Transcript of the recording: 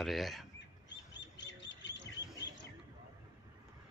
རེད།